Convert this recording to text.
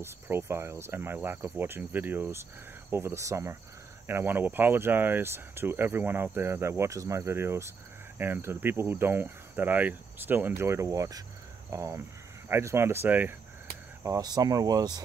Profiles and my lack of watching videos over the summer. And I want to apologize to everyone out there that watches my videos and to the people who don't, that I still enjoy to watch. I just wanted to say summer was